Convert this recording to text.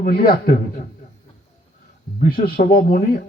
মিলিয়ে একটা হয়েছে। বিশেষ সভামণি।